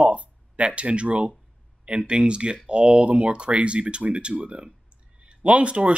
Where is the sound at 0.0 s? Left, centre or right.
Right.